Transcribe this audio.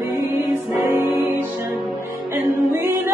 This nation, and we.